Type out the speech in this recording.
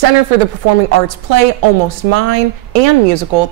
Center for the Performing Arts play Almost Mine and musical.